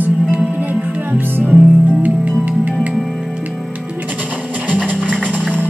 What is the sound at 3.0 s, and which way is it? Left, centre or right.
Music, centre.